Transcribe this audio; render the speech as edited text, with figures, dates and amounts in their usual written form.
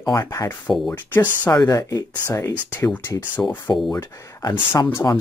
iPad forward, just so that it's tilted sort of forward, and sometimes